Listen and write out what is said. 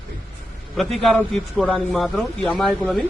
ప్రతీకారం తీర్చుకోవడానికి మాత్రం ఈ అమాయకులని.